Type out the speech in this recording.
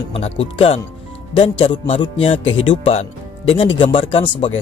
Menakutkan dan carut-marutnya kehidupan dengan digambarkan sebagai